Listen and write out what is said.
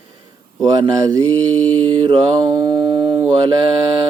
ওয়া নাযীরান ওয়ালা।